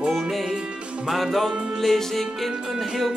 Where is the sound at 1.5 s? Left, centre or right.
Right.